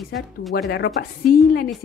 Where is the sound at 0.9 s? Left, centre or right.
Left.